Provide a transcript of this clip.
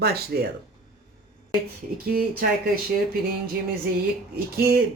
Başlayalım. Evet, 2 çay kaşığı pirincimizi, 2